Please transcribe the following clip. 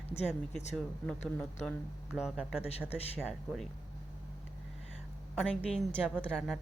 যে আমি কিছু নতুন নতুন ব্লগ আপনাদের সাথে শেয়ার করি। অনেক দিন যাবৎ রান্না।